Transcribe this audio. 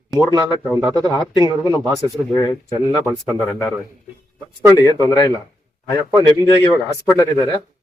3-4, ಒಂದ್ ಹತ್ತತ್ರ 6 ತಿಂಗಳವರೆಗೂ ನಮ್ಮ ಬಾಸ್ ಹೆಸರು ಚೆನ್ನಾಗಿ ಬಳಸ್ಕೊಂಡಾರೆ ಎಲ್ಲಾರು. ಬಳಸ್ಕೊಂಡು ಏನ್ ತೊಂದರೆ ಇಲ್ಲ. ಅಯ್ಯಪ್ಪ ನೆಮ್ಮದಿಯಾಗಿ ಇವಾಗ ಹಾಸ್ಪಿಟಲ್ ಇದ್ದಾರೆ.